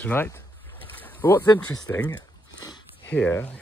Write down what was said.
Tonight. But what's interesting here,